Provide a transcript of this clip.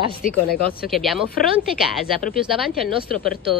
Fantastico negozio che abbiamo fronte casa, proprio davanti al nostro portone.